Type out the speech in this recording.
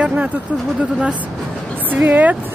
Наверное, тут будут у нас свет.